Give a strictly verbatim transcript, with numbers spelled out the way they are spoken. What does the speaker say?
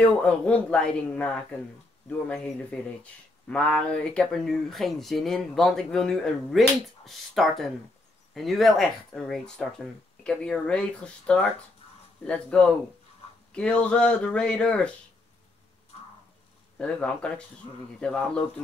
Wil een rondleiding maken door mijn hele village. Maar uh, ik heb er nu geen zin in, want ik wil nu een raid starten. En nu wel echt een raid starten. Ik heb hier een raid gestart. Let's go. Kill ze, de raiders. Huh, waarom kan ik ze zo niet? Waarom loopt de